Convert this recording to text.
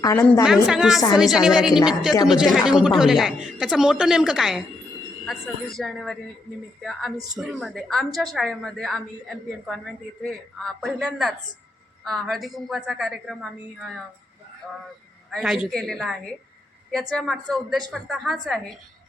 आनंदाने, मॅम, सांगा, आज 26 उत्साहाने साजरा केला, जानेवारी निमित्त तुम्ही जे हळदी त्याबद्दल आपण कुंकू ठेवलेलं पाहूया. आहे, त्याचा मोटो नेमकं काय आहे? आज 26 जानेवारी निमित्त आम्ही स्कूलमध्ये, आमच्या शाळेमध्ये आम्ही MPN convent येथे पहिल्यांदाच हळदी कुंकवाचा कार्यक्रम आम्ही आयोजित केलेला आहे. याच्या मागचा उद्देश फक्त हाच आहे.